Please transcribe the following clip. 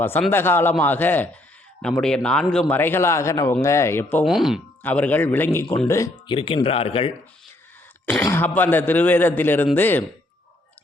வசந்த காலமாக நம்முடைய 4 மறைகளாக அவங்க எப்பவும் அவர்கள் விளங்கி கொண்டு இருக்கின்றார்கள். அப்போ அந்த திருவேதத்திலிருந்து